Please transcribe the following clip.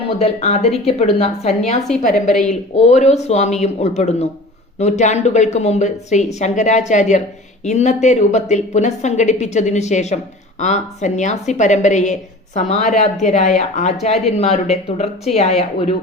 മുതൽ ആദരിക്കപ്പെടുന്ന സന്യാസി പരമ്പരയിൽ ഓരോ സ്വാമിയും ഉൾപ്പെടുന്നു. നൂറ്റാണ്ടുകൾക്ക് മുമ്പ് ശ്രീ ശങ്കരാചാര്യർ ഇന്നത്തെ രൂപത്തിൽ പുനഃസംഘടിപ്പിച്ചതിനു ശേഷം ആ സന്യാസി പരമ്പരയെ സമാരാധ്യരായ ആചാര്യന്മാരുടെ തുടർച്ചയായ ഒരു